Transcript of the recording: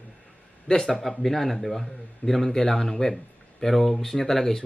Desktop app binanat, di ba? Hindi naman kailangan ng web. Pero gusto niya talaga is